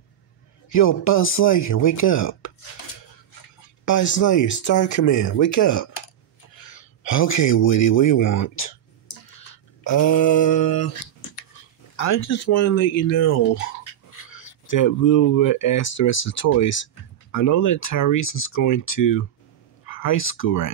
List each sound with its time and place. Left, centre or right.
0.8 s speech: left
4.2 s speech: left
7.0 s speech: left
8.2 s speech: left
9.8 s speech: left
12.0 s speech: left
14.7 s speech: left
15.8 s speech: left
18.6 s speech: left
20.0 s speech: left